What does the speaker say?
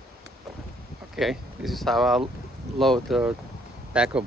Okay, this is how I load the back of